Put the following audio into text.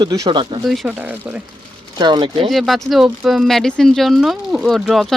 200 টাকা। 200 টাকা করে। অনেকে এই যে বাচ্চাদের মেডিসিন জন্য ড্রপস।